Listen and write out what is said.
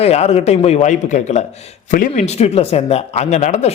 யாருக்கிட்டையும் போய் வாய்ப்பு கேட்கல. ஃபிலிம் இன்ஸ்டியூட்டில் சேர்ந்தேன். அங்கே நடந்த